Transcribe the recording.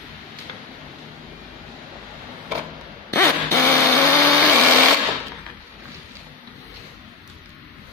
(no speech)